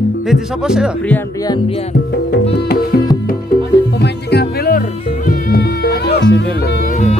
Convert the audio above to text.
Di sapa sih? Brian, Brian, Brian. Pemain CKB, Lur. Sini lho.